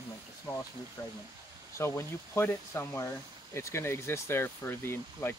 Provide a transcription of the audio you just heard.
The smallest root fragment. So when you put it somewhere, it's going to exist there for the